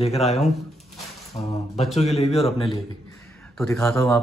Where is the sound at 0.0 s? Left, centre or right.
Left.